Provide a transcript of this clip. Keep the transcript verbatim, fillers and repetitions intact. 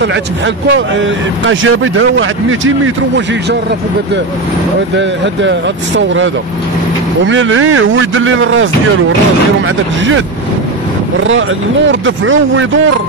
طلعت بحال هكا، بقى جابدها واحد مئتين متر وهو جاي جاره فوق هاد هاد هاد هاد الثور هذا، ومن لهيه هو يدير ليه الراس ديالو، الراس ديالو مع داك الجهد اللور دفعو ويدور.